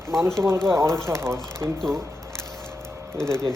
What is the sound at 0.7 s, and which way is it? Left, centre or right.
Speech, right.